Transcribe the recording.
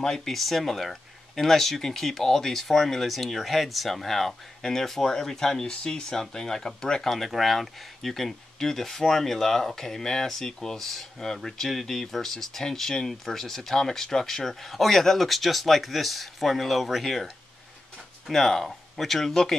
Might be similar, unless you can keep all these formulas in your head somehow, and therefore every time you see something like a brick on the ground, you can do the formula. Okay, mass equals rigidity versus tension versus atomic structure. Oh yeah, that looks just like this formula over here. No, what you're looking